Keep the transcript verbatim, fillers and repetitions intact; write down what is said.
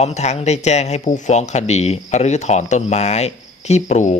ร้อมทั้งได้แจ้งให้ผู้ฟ้องคดีรื้อถอนต้นไม้ที่ปลูก